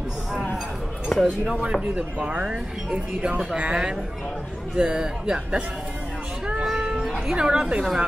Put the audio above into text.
So if you don't want to do the bar, if you don't add the, yeah, that's, you know what I'm thinking about.